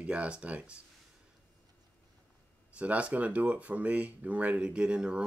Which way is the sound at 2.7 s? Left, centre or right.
Right.